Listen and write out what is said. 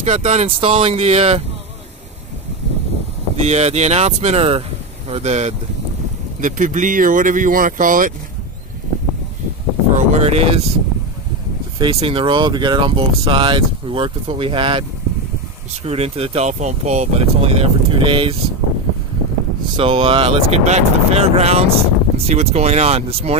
Got done installing the announcement or the publi or whatever you want to call it for where it is. So facing the road, we got it on both sides. We worked with what we had. We screwed into the telephone pole, but it's only there for 2 days. So let's get back to the fairgrounds and see what's going on this morning.